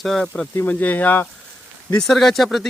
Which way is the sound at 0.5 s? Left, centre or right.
Left.